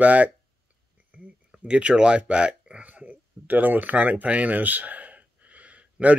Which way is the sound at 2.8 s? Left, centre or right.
Right.